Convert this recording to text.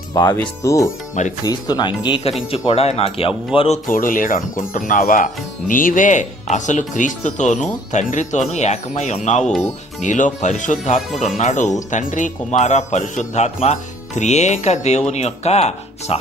భావిస్తూ మరి క్రీస్తును అంగీకరించి కూడా నాకు ఎవ్వరూ తోడు లేడు అనుకుంటున్నావా? నీవే అసలు క్రీస్తుతోనూ తండ్రితోనూ ఏకమై ఉన్నావు. నీలో పరిశుద్ధాత్ముడు ఉన్నాడు. తండ్రి, కుమార, పరిశుద్ధాత్మ త్రియేక దేవుని యొక్క